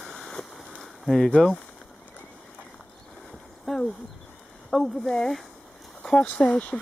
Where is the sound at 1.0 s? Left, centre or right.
Centre.